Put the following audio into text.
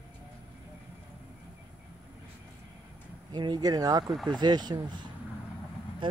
You know, you get in awkward positions.